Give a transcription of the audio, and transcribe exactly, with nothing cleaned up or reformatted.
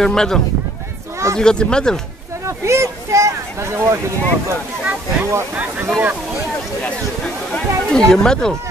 Your medal. Have you got your medal? Sono finte! Doesn't work anymore. Look. Doesn't work. Doesn't work. Your medal.